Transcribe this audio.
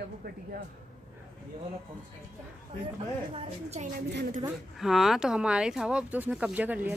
वो कट गया। ये वाला कौन सा है? चाइना भी था ना थोड़ा। हाँ तो हमारा ही था वो, अब तो उसने कब्जा कर लिया।